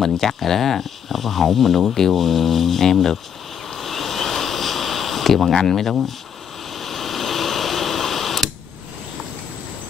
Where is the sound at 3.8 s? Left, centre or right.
Centre.